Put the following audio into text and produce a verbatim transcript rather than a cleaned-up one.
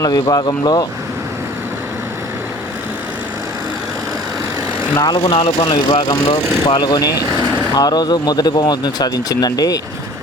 విభాగంలో నాలుగు నాలుగు పనుల విభాగంలో పాల్గొని ఆ రోజు మొదటి బహుమతిని సాధించిందండి.